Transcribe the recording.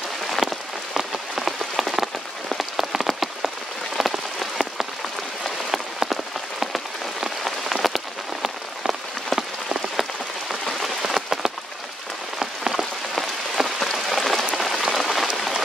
(no speech)